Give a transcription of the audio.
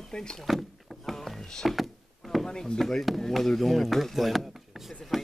Think so. Well, let me I'm debating on whether to only put like Because if I